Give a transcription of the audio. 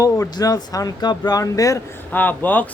Original সানকা ব্র্যান্ডের box.